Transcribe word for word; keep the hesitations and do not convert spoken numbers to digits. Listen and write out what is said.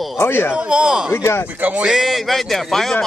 Oh, yeah. No more. We got See, right there, fireball.